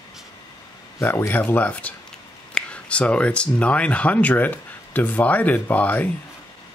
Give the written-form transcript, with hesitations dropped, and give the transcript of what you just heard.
that we have left. So it's 900 divided by